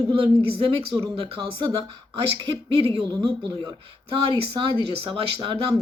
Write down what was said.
Duygularını gizlemek zorunda kalsa da aşk hep bir yolunu buluyor. Tarih sadece savaşlardan